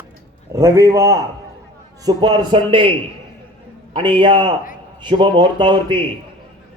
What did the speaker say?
रविवार, super Sunday आणि या शुभ मुहूर्तावरती.